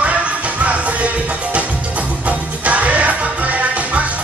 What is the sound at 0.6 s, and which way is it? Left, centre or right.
Music, right.